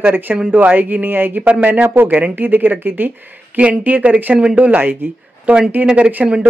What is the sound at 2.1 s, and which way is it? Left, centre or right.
Speech, right.